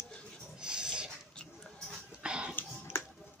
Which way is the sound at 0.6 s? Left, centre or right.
Centre.